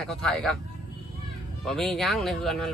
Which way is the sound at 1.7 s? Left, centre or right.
Centre.